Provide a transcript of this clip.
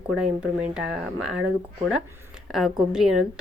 ಕೂಡ ಇಂಪ್ರೂವ್ಮೆಂಟ್ ಮಾಡೋದಕ್ಕೂ ಕೂಡ ಕೊಬ್ಬರಿ ಅನ್ನೋದು.